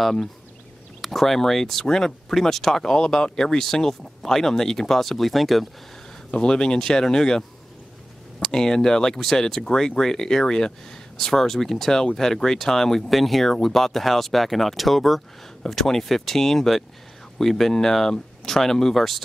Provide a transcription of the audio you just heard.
Crime rates. We're going to pretty much talk all about every single item that you can possibly think of living in Chattanooga. And like we said, it's a great, great area as far as we can tell. We've had a great time. We've been here. We bought the house back in October of 2015, but we've been trying to move our